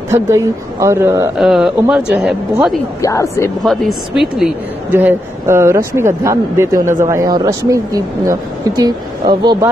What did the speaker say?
थक गई और उमर जो है बहुत ही प्यार से, बहुत ही स्वीटली जो है रश्मि का ध्यान देते हुए नजर आए। और रश्मि की, क्योंकि वो बार।